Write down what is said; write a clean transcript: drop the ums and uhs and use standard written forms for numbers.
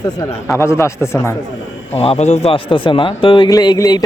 আপাতত আসতেছে না। ও, আপাতত আসতেছে না। তো এগুলো।